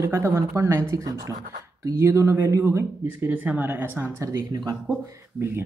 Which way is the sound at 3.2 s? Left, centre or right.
Right.